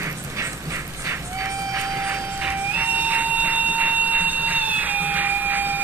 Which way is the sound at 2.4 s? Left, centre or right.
Right.